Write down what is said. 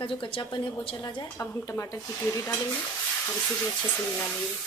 का जो कच्चापन है वो चला जाए। अब हम टमाटर की प्यूरी डालेंगे और इसे भी अच्छे से मिला लेंगे।